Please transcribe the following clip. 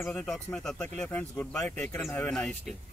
Talks में। तब तक के लिए friends, good bye, take care and have a nice day.